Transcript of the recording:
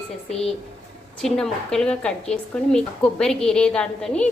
వేసేసి చిన్న ముక్కలుగా కట్ చేసుకొని మీకు కొబ్బరి గీరే దాంతో.